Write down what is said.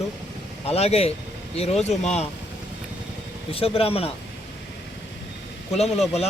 అలాగే ఈరోజు మా విశ్వబ్రాహ్మణ కులము లోపల.